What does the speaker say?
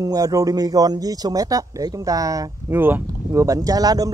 Ridomil với Somet á, để chúng ta ngừa bệnh cháy lá đốm.